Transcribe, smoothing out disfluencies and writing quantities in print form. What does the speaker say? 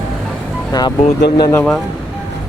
Nabudol na naman.